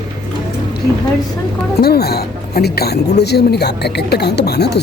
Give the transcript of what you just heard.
Rehearsal করা? না না না, মানে গানগুলো যে মানে এক একটা গান তো বানাতো।